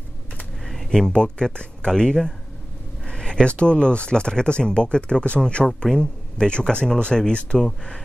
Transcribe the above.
Invoked Caliga. Las tarjetas Invoked creo que son short print. De hecho, casi no los he visto.